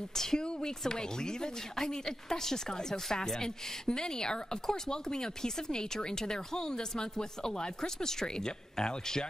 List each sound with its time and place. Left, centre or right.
0.1 s speech: centre
0.4 s speech: left